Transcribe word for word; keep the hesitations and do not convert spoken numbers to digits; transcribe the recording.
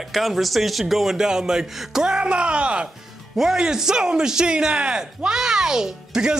Conversation going down like, Grandma, where your sewing machine at? Why? Because